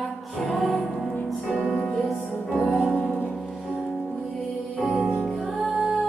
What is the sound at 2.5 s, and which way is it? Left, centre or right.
Music, centre.